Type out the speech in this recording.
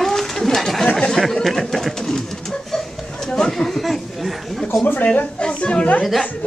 Det kommer flere. Gjør det det?